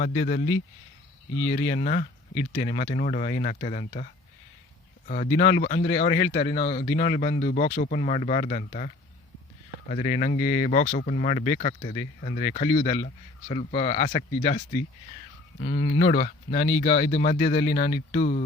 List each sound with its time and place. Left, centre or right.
0.0 s a man's voice: left
1.5 s a man's voice: centre
9.9 s speech: centre
15.6 s a man's voice: centre